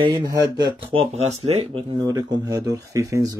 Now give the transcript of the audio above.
كاين هاد 3 bracelets، بغيت نوريكم هادو الخفيفين.